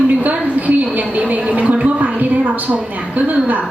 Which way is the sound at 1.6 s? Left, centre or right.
Right.